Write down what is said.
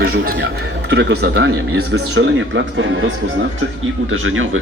Wyrzutnia, którego zadaniem jest wystrzelenie platform rozpoznawczych i uderzeniowych.